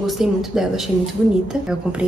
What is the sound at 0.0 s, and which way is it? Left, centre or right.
A woman's voice, centre.